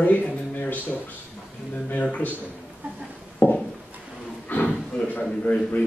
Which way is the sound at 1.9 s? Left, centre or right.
Left.